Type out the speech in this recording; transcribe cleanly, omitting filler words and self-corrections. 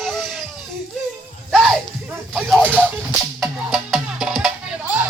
டேய், ஐயோ ஐயோ.